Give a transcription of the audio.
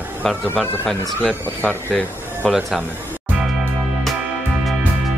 Bardzo, bardzo fajny sklep, otwarty, polecamy.